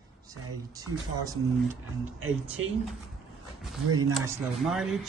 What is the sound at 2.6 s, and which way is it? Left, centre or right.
Speech, right.